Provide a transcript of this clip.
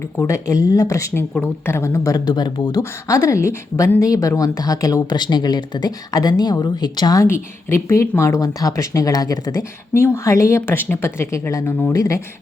ಕೂಡ ಎಲ್ಲ ಪ್ರಶ್ನೆಗೂ ಕೂಡ ಉತ್ತರವನ್ನು ಬರೆದು ಬರ್ಬೋದು. ಅದರಲ್ಲಿ ಬಂದೇ ಬರುವಂತಹ ಕೆಲವು ಪ್ರಶ್ನೆಗಳಿರ್ತದೆ, ಅದನ್ನೇ ಅವರು ಹೆಚ್ಚಾಗಿ ರಿಪೀಟ್ ಮಾಡುವಂತಹ ಪ್ರಶ್ನೆಗಳಾಗಿರ್ತದೆ. ನೀವು ಹಳೆಯ ಪ್ರಶ್ನೆ ಪತ್ರಿಕೆಗಳನ್ನು ನೋಡಿದರೆ.